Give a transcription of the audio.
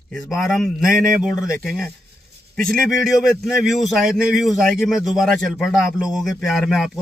इस बार हम नए नए बॉर्डर देखेंगे। पिछली वीडियो में इतने व्यूज आए, इतने व्यूज आए कि मैं दोबारा चल पड़ा आप लोगों के प्यार में। आपको।